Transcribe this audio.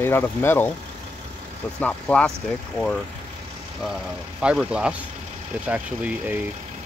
Made out of metal, so it's not plastic or fiberglass. It's actually a